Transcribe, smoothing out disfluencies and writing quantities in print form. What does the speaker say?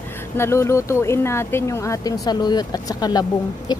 Nalulutuin natin yung ating saluyot at saka labong.